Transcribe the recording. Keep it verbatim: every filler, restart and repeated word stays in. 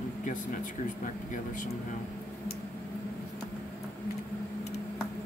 I'm guessing that screws back together somehow.